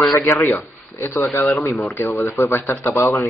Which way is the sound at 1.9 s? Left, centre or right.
Left.